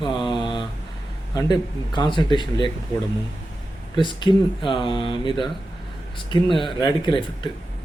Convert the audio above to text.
అంటే కాన్సన్ట్రేషన్ లేకపోవడము, plus skin మీద skin radical effect.